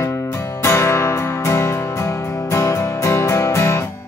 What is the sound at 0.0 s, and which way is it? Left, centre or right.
Music, left.